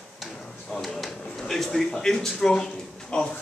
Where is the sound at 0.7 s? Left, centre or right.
Centre.